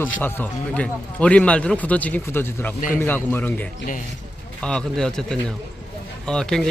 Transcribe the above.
봤어. 이게 어린 말들은 굳어지긴 굳어지더라고. 네. 금이 가고 뭐 이런 게. 네. 아, 근데 어쨌든요. 굉장히.